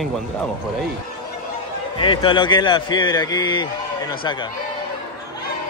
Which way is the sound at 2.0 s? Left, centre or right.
Centre.